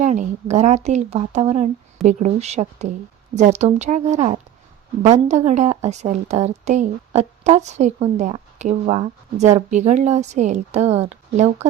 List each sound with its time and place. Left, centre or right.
0.0 s a woman's voice: right